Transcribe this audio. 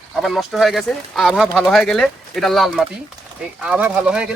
আবার নষ্ট হয়ে গেছে। আভা ভালো হয়ে গেলে এটা লাল মাটি, এই আভা ভালো হয়ে গেলে।